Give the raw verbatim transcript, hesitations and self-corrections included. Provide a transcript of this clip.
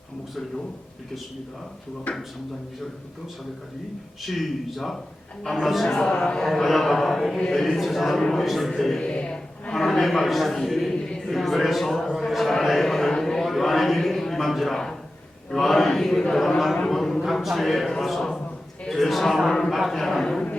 한 목소리로 읽겠습니다. 누가복음 삼 장 이 절부터 사 절까지 시작. 안나스와 가야바가 대제사장으로 있을 때에 하나님의 말씀이 빈들에서 사가랴의 아들 요한에게 임한지라. 요한이 요단강 부근 각처에 와서 죄사함을 받게 하는.